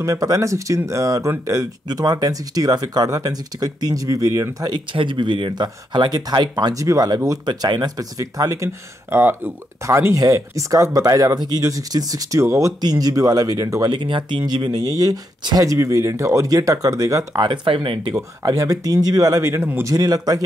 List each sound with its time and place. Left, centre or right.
0.0 s speech: right
1.9 s speech: right
4.6 s speech: right
7.4 s speech: right
9.1 s speech: right
12.4 s speech: right
12.8 s speech: right
13.8 s speech: right
14.4 s speech: right
17.4 s speech: right
18.1 s speech: right
19.8 s speech: right